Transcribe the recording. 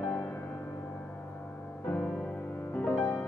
(no speech)